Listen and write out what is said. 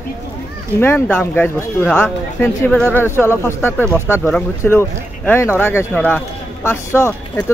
ইমান দাম গাইজ বস্তুৰ হা। ফেঞ্চি বজাৰত আছোঁ, অলপ সস্তাত পাই বস্তাত ভৰাম খুজিছিলোঁ। এই নৰা গাইজ নৰা, 500 এইটো।